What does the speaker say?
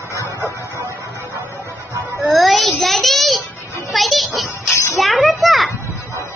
ఓయ్ గడి పడి జాగ్రత్త.